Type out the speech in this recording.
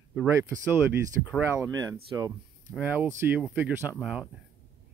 the right facilities to corral them in. So yeah, we'll see. We'll figure something out.